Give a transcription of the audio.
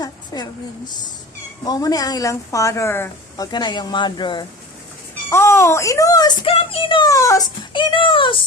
Cat parents. Oh, mo na ang ilang father. O kana yung mother. Oh, Inos! Come, Inos! Inos!